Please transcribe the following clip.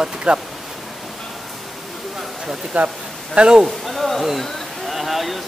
สวัสดีครับ สวัสดีครับ Hello. Hey. How you?